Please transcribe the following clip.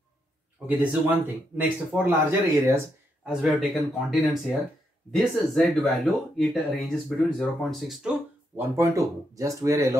Okay, this is one thing. Next, for larger areas, as we have taken continents here, this Z value, it ranges between 0.6 to 1.2. Just we are